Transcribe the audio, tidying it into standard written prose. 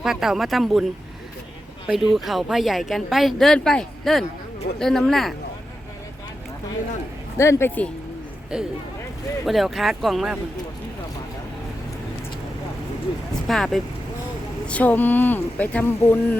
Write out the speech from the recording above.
พาเต่ามาทำบุญ ไปดูเขาพระใหญ่กันไป เดินไป เดิน เดินนำหน้า เดินไปสิ เออ ว่าเดี๋ยวขากล่องมาก พาไป ชมไปทำบุญ